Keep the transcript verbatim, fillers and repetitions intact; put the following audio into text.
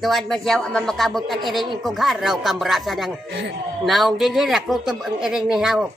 Tuad man siya, makabot ang iring ingkog haraw kamrasa ng naong din nila kutob ang iring ni hawok.